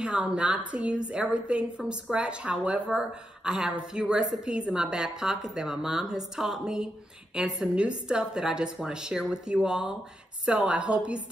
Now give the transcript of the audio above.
How not to use everything from scratch. However, I have a few recipes in my back pocket that my mom has taught me and some new stuff that I just want to share with you all. So I hope you